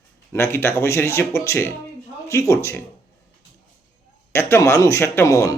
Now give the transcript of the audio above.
নাকি টাকা পয়সার হিসেব করছে? কি করছে? একটা মানুষ, একটা মন।